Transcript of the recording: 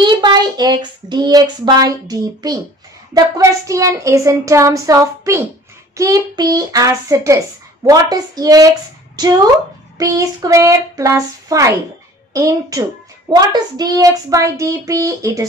By x dx by dp. The question is in terms of p. Keep p as it is. What is x? 2p square plus 5 into what is dx by dp? It is